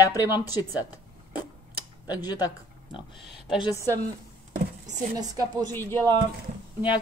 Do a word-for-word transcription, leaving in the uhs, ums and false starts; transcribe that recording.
Já prý mám třicet. Takže tak, no. Takže jsem si dneska pořídila nějak.